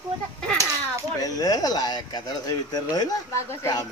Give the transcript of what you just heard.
ହେଲା, ଏକାଥରେ ସେଇ ଭିତରେ ରହିଲା।